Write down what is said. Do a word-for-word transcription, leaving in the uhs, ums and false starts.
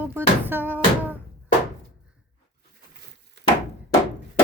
Робиться.